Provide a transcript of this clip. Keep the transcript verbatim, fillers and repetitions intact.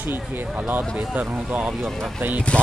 के हालात बेहतर हों तो आप ये करते हैं।